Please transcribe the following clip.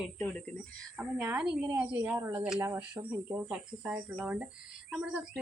ഇട്ട് കൊടുക്കുന്നത്. അപ്പോൾ ഞാനിങ്ങനെയാണ് ചെയ്യാറുള്ളത് എല്ലാ വർഷവും. എനിക്കത് സക്സസ് ആയിട്ടുള്ളതുകൊണ്ട് നമ്മുടെ.